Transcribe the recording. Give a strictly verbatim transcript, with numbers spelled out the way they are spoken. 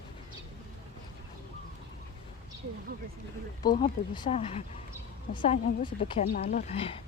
ปูเขาไปบูชา บูชายังรู้สึกไปแขนหนารถให้